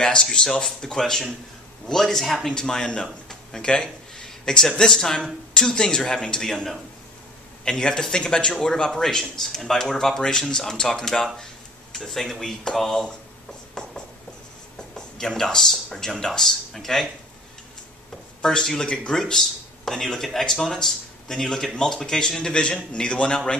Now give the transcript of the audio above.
Ask yourself the question, what is happening to my unknown? Okay? Except this time, two things are happening to the unknown. And you have to think about your order of operations. And by order of operations, I'm talking about the thing that we call GEMDAS or GEMDAS. Okay? First you look at groups, then you look at exponents, then you look at multiplication and division. Neither one outranks